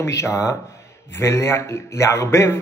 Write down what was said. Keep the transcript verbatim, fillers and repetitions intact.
משעה ולערבב.